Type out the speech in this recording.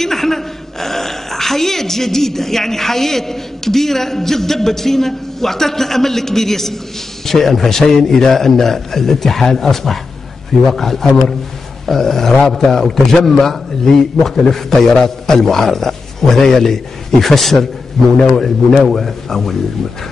نحن حياة جديدة، يعني حياة كبيرة دبت فينا واعطتنا أمل كبير ياسر. شيئا فشيئا إلى أن الاتحاد أصبح في واقع الأمر رابطة أو تجمع لمختلف تيارات المعارضة، وهذا اللي يفسر المناوئة أو.